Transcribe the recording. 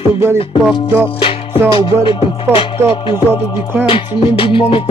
Already fucked up. So already been fucked up. There's all the crimes and in the.